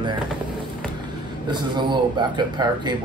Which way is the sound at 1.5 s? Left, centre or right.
Centre.